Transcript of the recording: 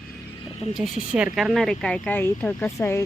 तर तुमच्याशी शेअर करणार आहे काय काय इथं कसं आहे.